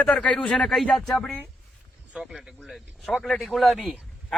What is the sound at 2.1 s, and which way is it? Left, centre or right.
Speech, centre.